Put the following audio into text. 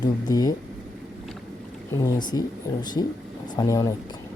ডুব দিয়ে নিয়েছি রশি, পানি অনেক।